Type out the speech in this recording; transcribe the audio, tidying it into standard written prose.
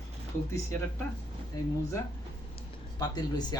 খুলতেছি আর একটা এই মোজা পাতিল রয়েছে।